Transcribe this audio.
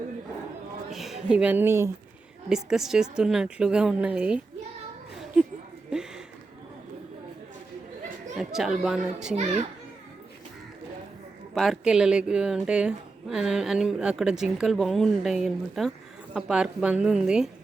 ఇవన్నీ డిస్కస్ చేస్తున్నట్లుగా ఉన్నాయి. నాకు చాలా బాగా నచ్చింది. పార్క్ వెళ్ళలేక అంటే అని అక్కడ జింకలు బాగుంటాయి అన్నమాట. ఆ పార్క్ బంద్ ఉంది.